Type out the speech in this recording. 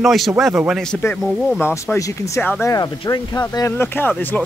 Nicer weather when it's a bit more warmer, I suppose you can sit out there, have a drink out there and look out. There's lots